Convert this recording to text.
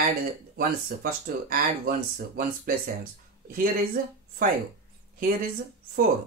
Add ones, first add ones, ones place hands. Here is 5, here is 4.